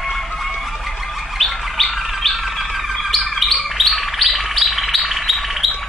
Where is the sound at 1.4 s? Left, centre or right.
Centre.